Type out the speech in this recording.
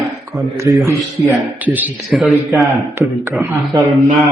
Qadiriyah, Chistiyah, Chistiyah, Tariqah, Tariqah, Ansarun.